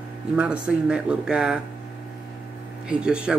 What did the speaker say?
You might have seen that little guy. He just showed.